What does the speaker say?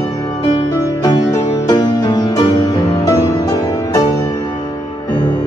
(no speech)